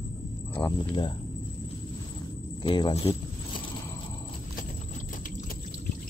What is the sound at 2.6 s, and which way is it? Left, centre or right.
Speech, centre.